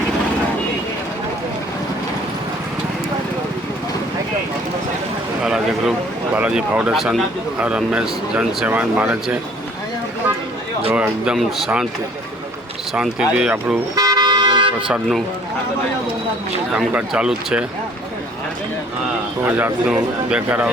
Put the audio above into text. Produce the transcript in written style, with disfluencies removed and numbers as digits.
Balaji group, Balaji foundation હર હંમેશ જનસેવા મારે છે. જો એકદમ શાંતિથી આપણું ભોજન પ્રસાદનું કામકાજ ચાલુ જ છે. કોઈ જાતનું દેખાડા.